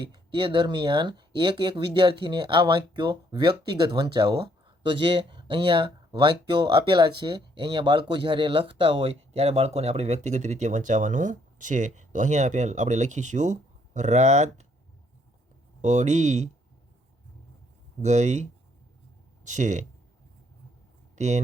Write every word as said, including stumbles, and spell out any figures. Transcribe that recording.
તે દરમિયાન એક એક વિદ્યાર્થીને આ વાક્યો વ્યક્તિગત વંચાવો. તો જે અહીંયા વાક્યો આપેલા છે, અહીંયા બાળકો જ્યારે લખતા હોય ત્યારે બાળકોને આપણે વ્યક્તિગત રીતે વંચાવવાનું છે. તો અહીંયા આપણે આપણે લખીશું, રાત પડી ગઈ છે. તે.